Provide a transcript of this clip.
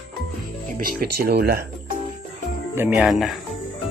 May biskwit si Lola. Damiana.